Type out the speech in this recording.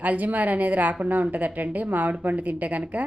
Alzheimer అనేది రాకుండా ఉంటుందటండి మామిడి పండు తింటే కనుక.